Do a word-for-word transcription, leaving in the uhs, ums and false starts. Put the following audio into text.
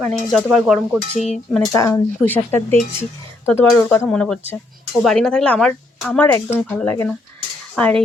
মানে যতবার গরম করছি, মানে তা পুঁই শাকটা দেখছি, ততবার ওর কথা মনে পড়ছে। ও বাড়ি না থাকলে আমার আমার একদমই ভালো লাগে না। আর এই।